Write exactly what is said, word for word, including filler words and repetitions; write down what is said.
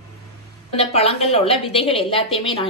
அந்த பழங்கள்ல உள்ள விதைகள் எல்லாத்தையுமே நான்